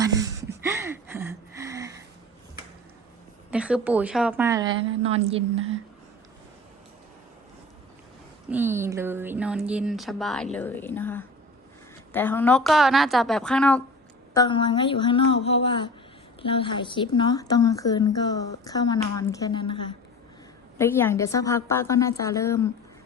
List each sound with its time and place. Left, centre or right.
0.0 s a sound: centre
3.5 s speech: centre
8.4 s speech: centre